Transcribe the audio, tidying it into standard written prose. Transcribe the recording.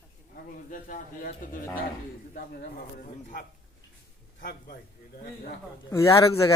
থাক ভাই। ওই আরেক জায়গায়।